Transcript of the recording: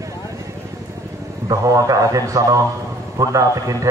ᱫᱚᱦᱚ ᱟᱠᱟᱫ ᱠᱤᱱ ᱥᱟᱱᱚ ᱦᱩᱱᱱᱟ ᱛᱟᱹᱠᱤᱱ ᱴᱷᱮᱱ᱾